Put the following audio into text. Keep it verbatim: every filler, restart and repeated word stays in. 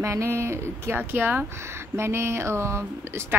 मैंने क्या किया, मैंने।